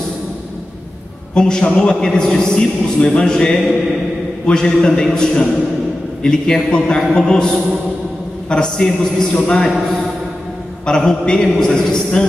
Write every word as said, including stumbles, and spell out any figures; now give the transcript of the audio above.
Como chamou aqueles discípulos no Evangelho, hoje Ele também nos chama. Ele quer contar conosco para sermos missionários, para rompermos as distâncias.